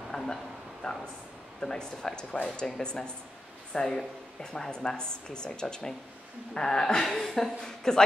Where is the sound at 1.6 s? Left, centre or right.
Centre.